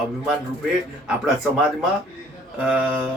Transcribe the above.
અભિમાન રૂપે આપણા સમાજમાં.